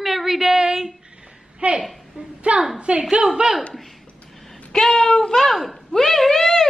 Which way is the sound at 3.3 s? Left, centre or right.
Centre.